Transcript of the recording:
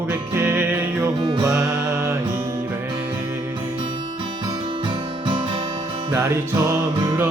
고백해 여호와 이레. 날이 저물어.